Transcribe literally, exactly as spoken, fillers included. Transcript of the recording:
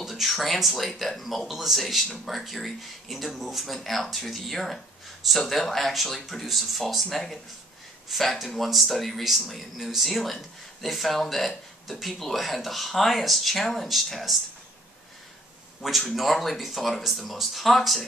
To translate that mobilization of mercury into movement out through the urine. So they'll actually produce a false negative. In fact, in one study recently in New Zealand, they found that the people who had the highest challenge test, which would normally be thought of as the most toxic,